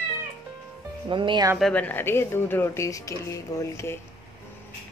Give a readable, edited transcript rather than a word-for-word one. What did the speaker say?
Mummy यहाँ पे बना रही है दूध रोटी इसके लिए गोल के।